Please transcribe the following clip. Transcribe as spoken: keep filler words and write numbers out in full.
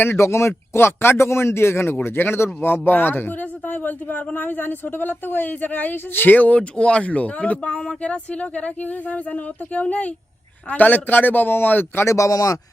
এখানে ডকুমেন্ট কার ডকুমেন্ট দিয়ে এখানে করেছে? এখানে তোর বা- বাবা মা থাকে। কার করেছে তো আমি বলতে পারবো না, আমি জানি ছোটবেলার থেকে ও এই জায়গায় এসেছে। সে ও ও আসলো, কিন্তু এবার ওর বাবা মা কেরা ছিল, কেরা কি হয়েছে আমি জানি, ওর তো কেউ নেই। আমি ওর- তাহলে কারে বাবা মা, কারে বাবা মা?